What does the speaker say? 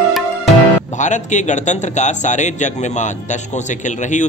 भारत के गणतंत्र का सारे जग में मान, दशकों से खिल रही।